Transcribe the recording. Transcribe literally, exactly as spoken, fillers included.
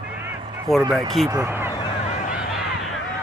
Quarterback keeper.